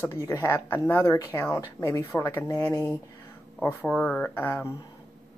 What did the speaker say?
So that you could have another account, maybe for like a nanny or for